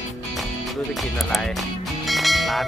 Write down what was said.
ไม่รู้จะกินอะไร ร้าน